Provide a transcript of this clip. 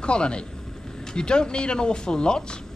Colony. You don't need an awful lot.